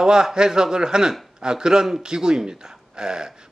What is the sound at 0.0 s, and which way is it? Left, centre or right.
A man's voice, centre.